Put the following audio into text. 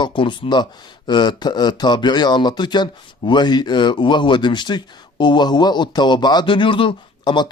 Konusunda tabi'i anlatırken ve huve demiştik. O ve huve o tevabaa dönüyordu. Ama.